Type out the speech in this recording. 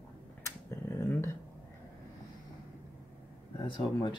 And that's how much.